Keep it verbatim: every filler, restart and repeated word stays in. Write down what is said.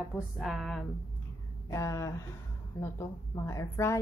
Tapos, um, uh, ano to, mga air fryer.